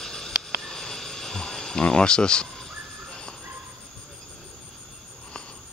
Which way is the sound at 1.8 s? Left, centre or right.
Left.